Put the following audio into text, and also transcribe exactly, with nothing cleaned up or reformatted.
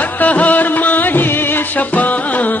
तहर माही शपा।